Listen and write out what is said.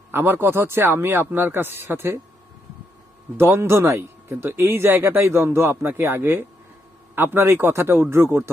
আমার কথা হচ্ছে, আমি আপনার সাথে দ্বন্দ্ব নাই, কিন্তু এই জায়গাটাই দ্বন্দ্ব। আপনাকে আগে আপনার এই কথাটা উইথড্র করতে।